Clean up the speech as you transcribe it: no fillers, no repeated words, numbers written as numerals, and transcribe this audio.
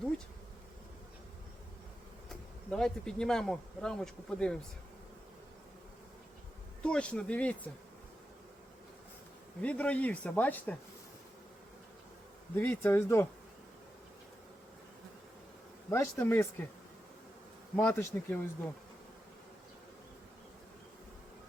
Йдуть. Давайте піднімемо рамочку, подивимося. Точно, дивіться. Відроївся, бачите? Дивіться, ось до. Бачите миски? Маточники ось до.